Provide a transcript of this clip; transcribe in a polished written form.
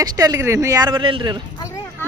Next ಎಲ್ಲಿಗ್ರಿ? ಇನ್ನು ಯಾರು ಬರ್ಲಿಲ್ಲ ರೀ ಇವ್ರು?